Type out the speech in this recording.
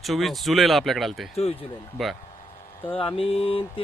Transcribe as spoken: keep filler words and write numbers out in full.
चोवीस जुलैला आपल्याकडे आले ते. चोवीस जुलैला. बर. तर आम्ही ते.